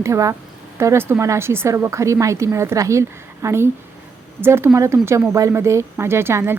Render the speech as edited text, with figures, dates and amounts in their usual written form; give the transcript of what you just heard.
ठेवा, तरच तुम्हाला अशी सर्व खरी माहिती मिळत राहील. आणि जर तुम्हाला तुमच्या मोबाईलमध्ये माझ्या चॅनल.